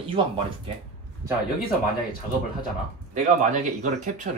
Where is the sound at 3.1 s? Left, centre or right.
Centre.